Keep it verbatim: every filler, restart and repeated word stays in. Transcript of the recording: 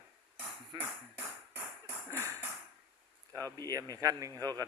เขาบีเอ็มอีกขั้นหนึ่งเขาก็